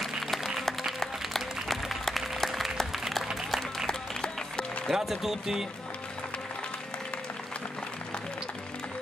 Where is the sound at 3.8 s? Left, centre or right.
Left.